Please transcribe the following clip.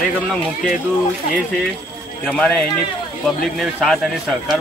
કાર્યક્રમનો મુખ્ય હેતુ એ છે કે અમારે અહીંની પબ્લિકને સાથ અને સહકાર.